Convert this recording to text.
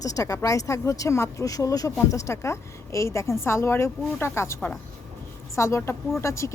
টাকা প্রাইস থাকবে হচ্ছে মাত্র 1650 টাকা। এই দেখেন সালোয়ারেও পুরোটা কাজ করা, সালোয়ারটা পুরোটা চিকেন।